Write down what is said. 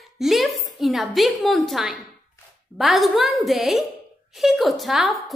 lives in a big mountain, but one day he got up.